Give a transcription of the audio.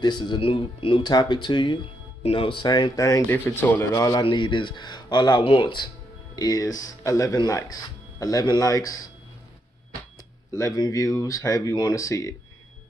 This is a new topic to you. You know, same thing, different toilet. All I want is 11 likes. 11 likes, 11 views, however you want to see it.